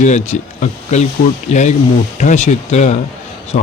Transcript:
मंदिराची अक्कलकोट या एक मोठा क्षेत्र.